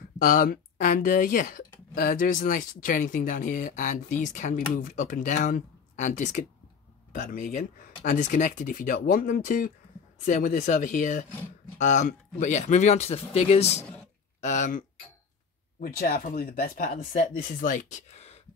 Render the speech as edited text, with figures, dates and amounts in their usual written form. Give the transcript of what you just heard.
There's a nice training thing down here, and these can be moved up and down and pardon me again, and disconnected if you don't want them to. Same with this over here. But yeah, moving on to the figures, which are probably the best part of the set. This is like